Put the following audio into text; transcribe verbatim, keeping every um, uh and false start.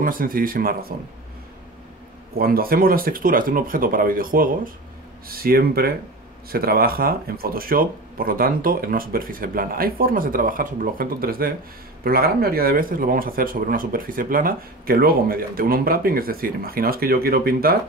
Una sencillísima razón. Cuando hacemos las texturas de un objeto para videojuegos, siempre se trabaja en Photoshop, por lo tanto, en una superficie plana. Hay formas de trabajar sobre el objeto tres D, pero la gran mayoría de veces lo vamos a hacer sobre una superficie plana que luego, mediante un unwrapping, es decir, imaginaos que yo quiero pintar